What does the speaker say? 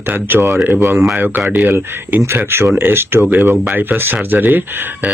জ্বর এবং myocardial infection, stroke এবং বাইপাস সার্জারি।